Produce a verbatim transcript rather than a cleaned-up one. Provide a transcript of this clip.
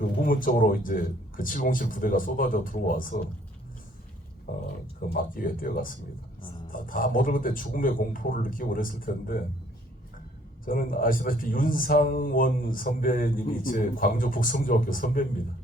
그 후문 쪽으로 이제 그 칠공칠 부대가 쏟아져 들어와서 어, 그 막기 위해 뛰어갔습니다. 다, 다 모두 그때 죽음의 공포를 느끼고 그랬을 텐데 저는 아시다시피 윤상원 선배님이 제 광주 북성중학교 선배입니다.